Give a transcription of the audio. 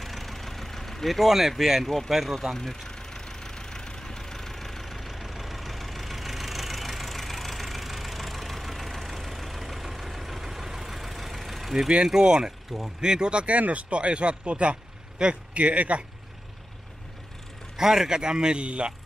Niin tuonne vien tuo peruutan nyt. Niin vien tuonne tuon. Niin tuota kennostoa ei saa tuota tökkiä eikä härkätä millään.